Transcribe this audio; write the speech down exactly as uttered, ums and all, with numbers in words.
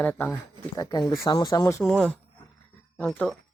Datang. Kita akan bersama-sama semua untuk.